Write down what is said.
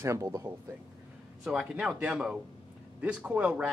Assemble the whole thing. So I can now demo this coil rack.